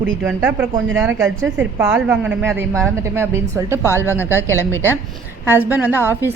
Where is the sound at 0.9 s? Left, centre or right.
Centre.